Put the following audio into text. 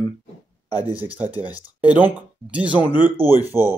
à des extraterrestres. Et donc, disons-le haut et fort.